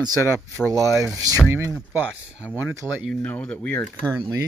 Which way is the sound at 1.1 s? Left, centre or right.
Right.